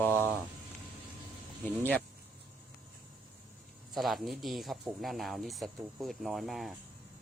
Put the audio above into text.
หินเงียบ สลัดนี้ดีครับปลูกหน้าหนาวนี้ศัตรูพืชน้อยมาก